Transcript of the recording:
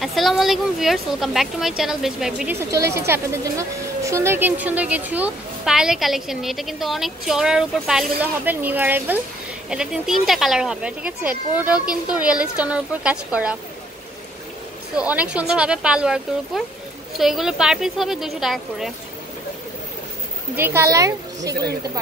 আসসালামু আলাইকুম viewers, welcome back to my channel best by BD. So চলে এসেছি আপনাদের জন্য সুন্দর সুন্দর কিছু পায়েলের কালেকশন নিয়ে। এটা কিন্তু অনেক চড়ার উপর পায়েলগুলো হবে, নিউ অ্যারাইভাল। এটা কিন্তু তিনটা কালার হবে, ঠিক আছে? পুরোটাও কিন্তু রিয়েল স্টোনের উপর কাজ করা। সো অনেক সুন্দর হবে পাল ওয়ার্কের উপর। সো এগুলো পার পিস হবে 200 টাকা করে, যে কালার সেগুলো নিতে পারবেন।